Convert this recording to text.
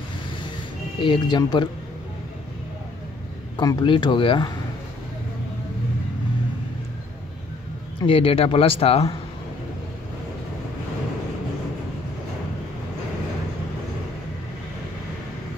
एक jumper complete हो गया। ये डेटा प्लस था।